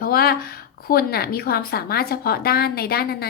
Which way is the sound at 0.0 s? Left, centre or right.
Left.